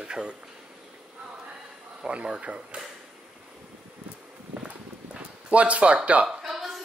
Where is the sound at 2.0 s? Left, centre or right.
Centre.